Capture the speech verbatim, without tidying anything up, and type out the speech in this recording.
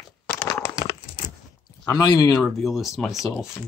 I'm not even gonna reveal this to myself.